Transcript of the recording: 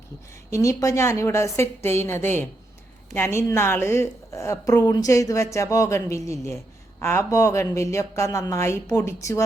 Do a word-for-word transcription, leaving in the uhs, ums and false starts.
ഇനിയിപ്പോൾ ഞാനിവിടെ സെറ്റ് ചെയ്യുന്നതേ, ഞാൻ ഇന്നാൾ പ്രൂൺ ചെയ്ത് വെച്ച ബോഗൺവില്ലില്ലേ, ആ ബോഗൺവില്ലൊക്കെ നന്നായി പൊടിച്ച്.